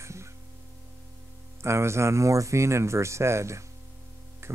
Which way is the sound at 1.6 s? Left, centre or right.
Right.